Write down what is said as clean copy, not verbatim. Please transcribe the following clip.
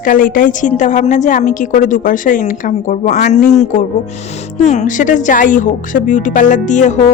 আজকাল এটাই চিন্তা ভাবনা যে আমি কি করে দু পয়সা ইনকাম করব, আর্নিং করব। সেটা যাই হোক, সে বিউটি পার্লার দিয়ে হোক।